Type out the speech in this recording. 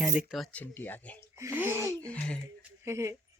এখানে দেখতে পাচ্ছেন টিয়াকে।